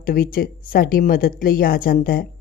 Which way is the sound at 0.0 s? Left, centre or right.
Left.